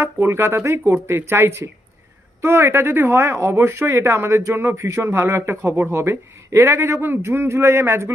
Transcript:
কলকাতাতেই করতে চাইছে। তো এটা যদি হয় অবশ্যই এটা আমাদের জন্য ভীষণ ভালো একটা খবর হবে। এর আগে যখন জুন জুলাইয়ে ম্যাচগুলো